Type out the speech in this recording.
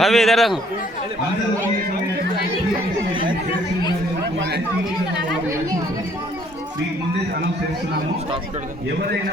अभी इधर देखो। అందరూ ఒకే రకమైనటువంటి మీకు ముందే అనౌన్స్ చేస్తున్నాము. ఎవరైనా.